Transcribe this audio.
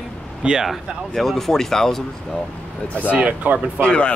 Yeah. Yeah, we'll go 40,000. So I see a carbon fiber.